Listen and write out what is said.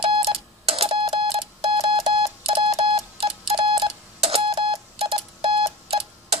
(no speech)